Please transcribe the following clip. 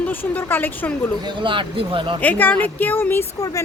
সুন্দর সুন্দর কালেকশনগুলো। এগুলো 8 দি ভয়েল। এই কারণে কেউ মিস করবেন।